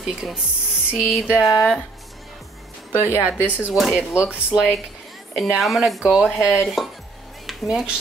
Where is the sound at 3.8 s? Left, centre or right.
Centre.